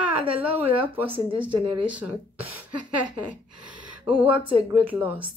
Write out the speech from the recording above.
The Lord will help us in this generation. What a great loss.